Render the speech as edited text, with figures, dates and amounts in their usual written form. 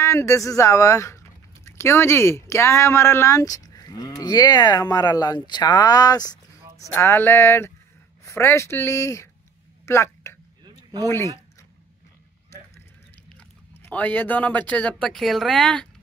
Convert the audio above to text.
And this is our, क्यों जी क्या है हमारा लंच? ये है हमारा लंच, छाछ, salad, freshly plucked मूली। और ये दोनों बच्चे जब तक खेल रहे हैं।